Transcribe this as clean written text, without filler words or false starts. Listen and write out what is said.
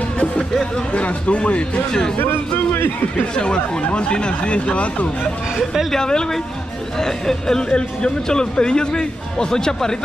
Eras tú, güey, pinche. Eras tú, güey. Pinche hueconón tiene así este vato. El de Abel, güey. Yo me echo los pedillos, güey. O soy chaparrito.